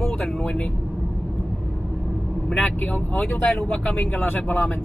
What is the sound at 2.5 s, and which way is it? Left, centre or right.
Speech, left.